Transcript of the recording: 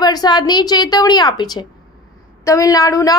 વરસાદની ચેતવણી આપી છે. તમિલનાડુના